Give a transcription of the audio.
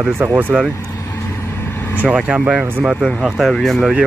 Desa qo'ysalaring. Shunaqa kombayn xizmatini axtarib yurganlarga.